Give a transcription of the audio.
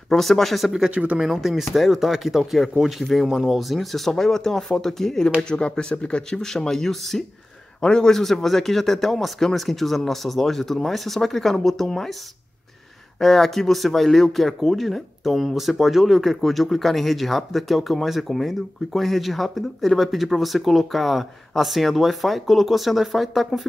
Para você baixar esse aplicativo também não tem mistério, tá? Aqui tá o QR Code que vem o manualzinho. Você só vai bater uma foto aqui, ele vai te jogar para esse aplicativo, chama YouSee. A única coisa que você vai fazer aqui, já tem até umas câmeras que a gente usa nas nossas lojas e tudo mais. Você só vai clicar no botão mais. Aqui você vai ler o QR Code, né? Então você pode ou ler o QR Code ou clicar em rede rápida, que é o que eu mais recomendo. Clicou em rede rápida, ele vai pedir para você colocar a senha do Wi-Fi. Colocou a senha do Wi-Fi, está configurado.